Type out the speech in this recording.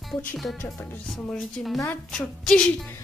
Počítača, takže sa môžete na čo tešiť.